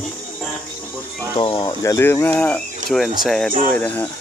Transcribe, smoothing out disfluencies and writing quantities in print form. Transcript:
ก็อย่าลืมนะฮะช่วยแชร์ด้วยนะฮะ